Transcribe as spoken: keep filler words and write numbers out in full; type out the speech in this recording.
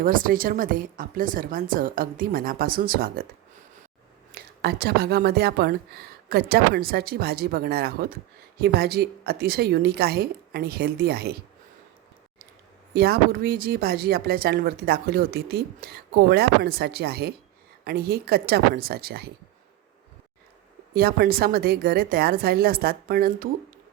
Flavours ट्रेजरमध्ये आपलं सर्वांचं अगदी मनापासून स्वागत. आजच्या भागामध्ये आपण कच्च्या फणसाची भाजी बघणार आहोत. ही भाजी अतिशय युनिक आहे आणि हेल्दी आहे. यापूर्वी जी भाजी आपल्या चॅनलवरती दाखवली होती ती कोवळ्या फणसाची आहे आणि ही कच्च्या फणसाची आहे. या फणसामध्ये गरे तयार झालेले असतात, परंतु.